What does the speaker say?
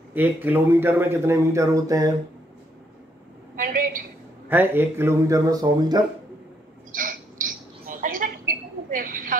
1 kilometre में कितने metre होते हैं? 100। है 1 किलोमीटर में 100 मीटर? अच्छा।